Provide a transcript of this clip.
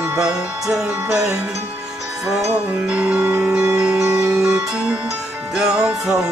But the rain for you too. Don't fall.